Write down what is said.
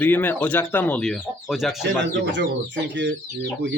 Büyüme Ocak'ta mı oluyor? Ocak, Şubat gibi. Genelde Ocak olur. Çünkü bu